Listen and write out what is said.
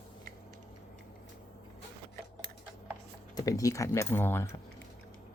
จะเป็นที่ขันแบบงอนะครับ